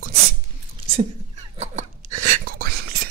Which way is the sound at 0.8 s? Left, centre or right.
Centre.